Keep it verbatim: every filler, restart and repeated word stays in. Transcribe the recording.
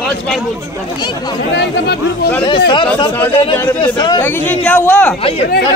पांच बार बोल चुका हूँ। सर सर साढ़े ग्यारह बजे। त्यागी जी क्या हुआ? आइए।